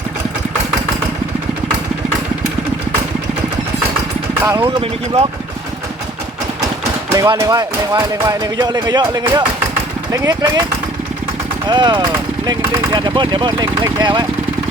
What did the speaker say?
ทางนู้นก็ไม่มีคีมล็อก เล็งไว้เล็งไว้เล็งไว้เล็งไว้เล็งเยอะเล็งเยอะเล็งเยอะ เล็งอีกเล็งอีก เออเล็งเล็งอย่าเบิ้ลอย่าเบิ้ลเล็งเล็งแค่ไว้